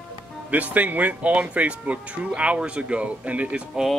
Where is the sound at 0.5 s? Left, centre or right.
Right.